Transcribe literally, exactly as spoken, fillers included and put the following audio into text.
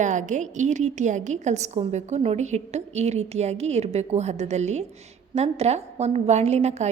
ಹಾಗೆ ಈ ರೀತಿಯಾಗಿ ಕಲಿಸ್ಕೊಬೇಕು. ನೋಡಿ, ಹಿಟ್ಟು ಈ ರೀತಿಯಾಗಿ ಇರಬೇಕು ಹದದಲ್ಲಿ. ನಂತರ ಒಂದು ಬಾಣಲಿನ ಕಾಯಿ.